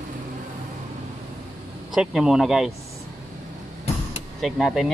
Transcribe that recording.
Check nyo muna guys. Check natin.